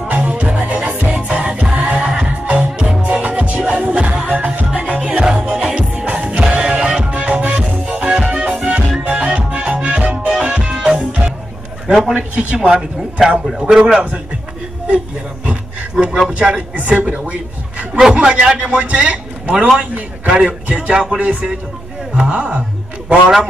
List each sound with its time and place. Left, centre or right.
0.1 s music: right
12.1 s a man's voice: right
16.3 s a man's voice: centre
16.7 s a man's voice: right
17.3 s a sound: right
18.1 s a man's voice: centre